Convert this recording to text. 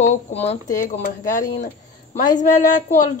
Coco, manteiga, margarina. Mas melhor é com óleo.